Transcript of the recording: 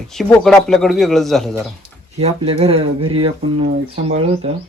ही बोकड आपल्याकडे वेगळंच झालं जरा. हे आपल्या घरी आपण एक सांभाळलं होतं.